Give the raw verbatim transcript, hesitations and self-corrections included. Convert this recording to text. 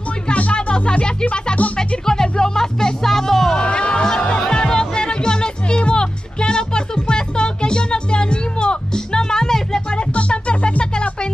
Muy cagado, sabías que ibas a competir con el flow más pesado. El flow más pesado, pero yo lo esquivo. Claro, por supuesto, que yo no te animo. No mames, le parezco tan perfecta que la pendeja.